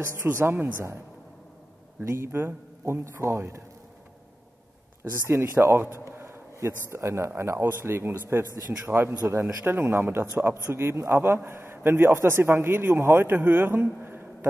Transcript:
Zusammensein, Liebe und Freude. Es ist hier nicht der Ort, jetzt eine Auslegung des päpstlichen Schreibens oder eine Stellungnahme dazu abzugeben, aber wenn wir auf das Evangelium heute hören,